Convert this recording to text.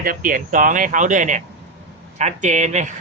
จะเปลี่ยนกองให้เขาด้วยเนี่ย ชัดเจนไหม